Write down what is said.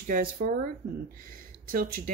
You guys forward and tilt you